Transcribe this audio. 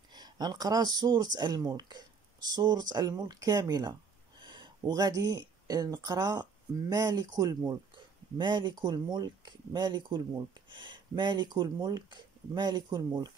غنقرا سورة الملك، سورة الملك كاملة، وغادي نقرا مالك الملك، مالك الملك، مالك الملك، مالك الملك، مالك الملك.